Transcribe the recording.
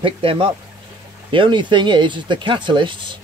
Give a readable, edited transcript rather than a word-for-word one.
Pick them up. The only thing is the catalysts.